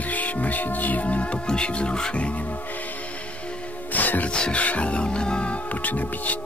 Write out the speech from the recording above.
Ma się dziwnym podnosi wzruszeniem. Serce szalonem poczyna bić.